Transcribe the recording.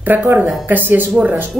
Recorda que si esborres.